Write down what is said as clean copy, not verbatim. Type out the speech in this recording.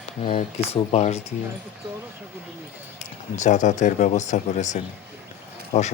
কিছু বাঁশ দিয়ে যাতায়াতের ব্যবস্থা করেছেন।